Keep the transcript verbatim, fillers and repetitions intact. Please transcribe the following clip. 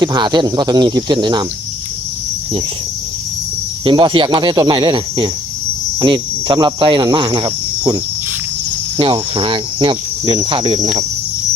สิบห้าเส้นพอถึงยี่สิบเส้นในน้ำ นี่ เห็นบ่เสียกมาใส่ต้นไม้เลยนะนี่ อันนี้สำหรับใส่นั่นมานะครับคุณ แนวหาแนวเดินผ้าเดินนะครับ